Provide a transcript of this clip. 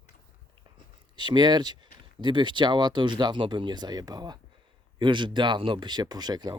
Śmierć, gdyby chciała, to już dawno by mnie zajebała. Już dawno by się pożegnał.